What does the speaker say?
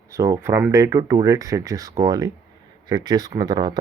So from date to date set చేసుకోవాలి. Set చేసుకున్న తర్వాత.